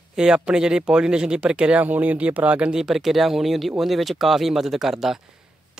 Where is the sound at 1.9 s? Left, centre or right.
Right.